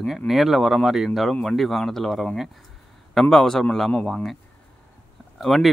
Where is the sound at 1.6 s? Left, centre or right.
Centre.